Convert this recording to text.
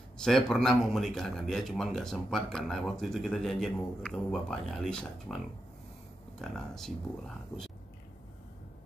Saya pernah mau menikahkan dia, cuman nggak sempat karena waktu itu kita janjian mau ketemu bapaknya Alisa, cuman karena sibuk lah aku.